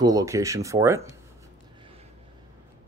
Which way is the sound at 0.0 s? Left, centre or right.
Centre.